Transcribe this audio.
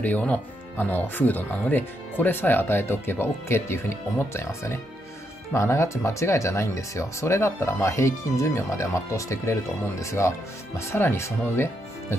る用のフードなので、これさえ与えておけば OK っていうふうに思っちゃいますよね。まあ、あながち間違いじゃないんですよ。それだったらまあ平均寿命までは全うしてくれると思うんですが、まあ、さらにその上、